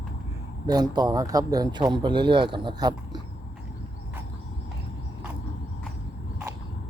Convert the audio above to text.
เดินต่อนะครับ เดินชมไปเรื่อยๆก่อนนะครับ